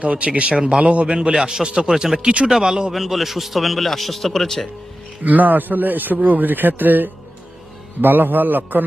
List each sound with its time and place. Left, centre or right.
0.0 s speech: right
0.5 s speech: right
0.8 s speech: right
1.0 s speech: right
1.4 s speech: centre
1.6 s speech: right
2.5 s speech: centre
2.9 s a man's voice: centre
5.2 s speech: right
8.1 s speech: right